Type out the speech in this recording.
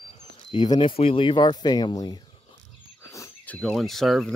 Even if we leave our family to go and serve